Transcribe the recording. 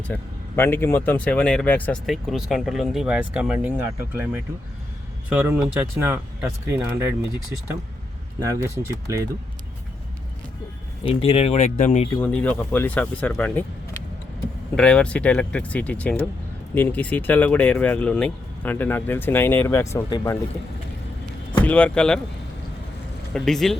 Sir, బండికి మొత్తం 7 air bags వస్తాయి. క్రూజ్ కంట్రోల్ ఉంది, voice commanding, auto climate, showroom నుంచి వచ్చిన touch screen Android music system, navigation chip లేదు. ఇంటీరియర్ కూడా ఎక్దమ్ నీట్గా ఉంది. ఇది ఒక పోలీస్ ఆఫీసర్ బండి. Driver seat electric seat ఇచ్చిండు. దీనికి సీట్లలో కూడా ఎయిర్ బ్యాగులు ఉన్నాయి. అంటే నాకు తెలిసి 9 ఎయిర్ బ్యాగ్స్ ఉంటాయి బండికి. Silver colour, diesel.